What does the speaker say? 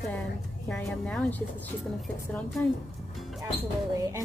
And here I am now, and she says she's going to fix it on time. Absolutely. And